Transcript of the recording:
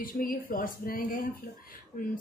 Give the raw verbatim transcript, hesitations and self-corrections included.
बीच में ये फ्लावर्स बनाए गए हैं।